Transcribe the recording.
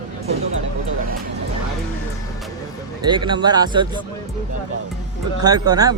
Photo काढा, photo काढा. एक नंबर. असंच खर ना.